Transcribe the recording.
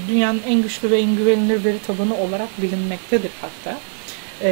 Dünyanın en güçlü ve en güvenilir veri tabanı olarak bilinmektedir hatta.